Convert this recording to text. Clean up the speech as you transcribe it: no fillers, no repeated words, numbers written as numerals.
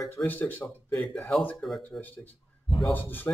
Characteristics of the pig, the health characteristics, but also the.